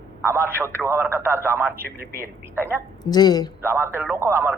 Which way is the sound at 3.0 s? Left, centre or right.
Centre.